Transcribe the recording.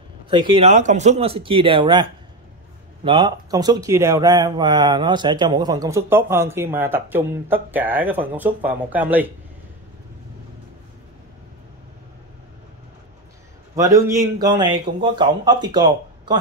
Thì khi đó công suất nó sẽ chia đều ra. Đó, công suất chia đều ra và nó sẽ cho một cái phần công suất tốt hơn khi mà tập trung tất cả cái phần công suất vào một cái âm ly. Và đương nhiên con này cũng có cổng optical, có.